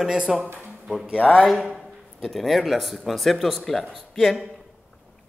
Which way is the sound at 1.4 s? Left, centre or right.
Centre.